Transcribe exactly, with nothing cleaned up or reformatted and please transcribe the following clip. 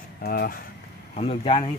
आ, हम लोग जा नहीं।